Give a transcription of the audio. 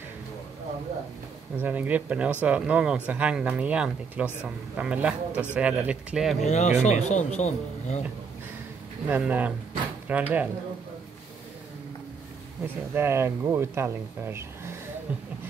Men så er den gripen er også, noen ganger så henger de igjen, de klossene. De er lett, og så er det litt klebrig med gummi. Sånn. Ja. Men for all del. Vi sier det er god uttelling for.